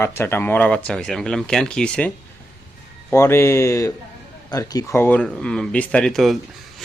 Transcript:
বাচ্চাটা মরা বাচ্চা হয়েছে। আমি বললাম কেন, কি হয়েছে? পরে আর কি খবর বিস্তারিত।